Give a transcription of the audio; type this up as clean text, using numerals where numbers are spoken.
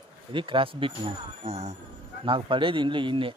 ఇది cross beat నాకు. నాకు పడేది ఇండ్లు ఇన్నే.